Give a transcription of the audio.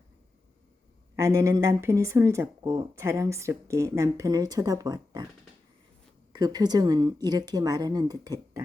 아내는 남편의 손을 잡고 자랑스럽게 남편을 쳐다보았다. 그 표정은 이렇게 말하는 듯했다.